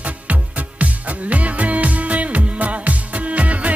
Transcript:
I'm living in my, living.